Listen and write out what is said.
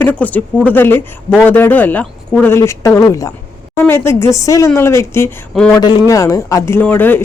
കുറിച്ച് കൂടുതൽ ബോധേഡുമല്ല, കൂടുതൽ ഇഷ്ടങ്ങളുമില്ല. സമയത്ത് ഗസേൽ എന്നുള്ള വ്യക്തി മോഡലിംഗ് ആണ്, അതിനോട്.